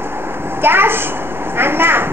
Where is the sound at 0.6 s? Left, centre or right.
Right.